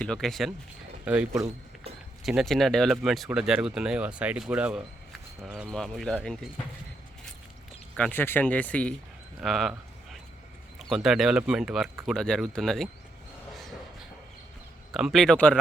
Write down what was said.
Location. ఇప్పుడు చిన్న చిన్న డెవలప్మెంట్స్ కూడా జరుగుతున్నాయి. ఆ సైడ్కి కూడా మామూలుగా ఏంటి కన్స్ట్రక్షన్ చేసి కొంత డెవలప్మెంట్ వర్క్ కూడా జరుగుతున్నది. కంప్లీట్ ఒక.